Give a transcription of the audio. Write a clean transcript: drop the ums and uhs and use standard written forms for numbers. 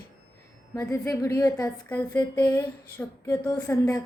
माझे जे व्हिडिओ आहेत आजकालचे ते शक्यतो संध्याकाळ.